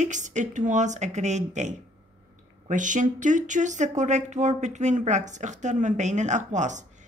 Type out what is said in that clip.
6. It was a great day. Question 2. Choose the correct word between brackets. اختر من بين الأقواس.